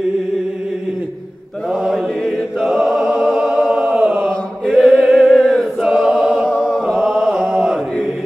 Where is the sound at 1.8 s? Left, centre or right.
Centre.